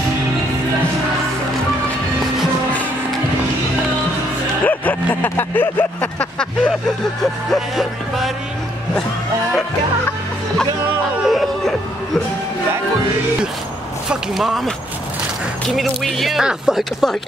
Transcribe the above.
Everybody, I got to go. Backwards. Fuck you, Mom. Give me the Wii U. Fuck, fuck.